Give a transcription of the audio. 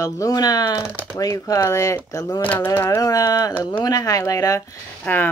Luna, what do you call it? The Luna highlighter.